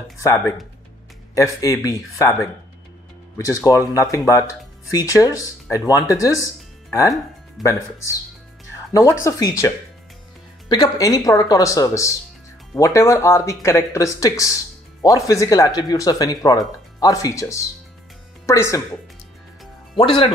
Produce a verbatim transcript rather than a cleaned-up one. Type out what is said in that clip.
Fabbing, F A B, fabbing, which is called nothing but features, advantages, and benefits. Now, what's a feature? Pick up any product or a service. Whatever are the characteristics or physical attributes of any product are features. Pretty simple. What is an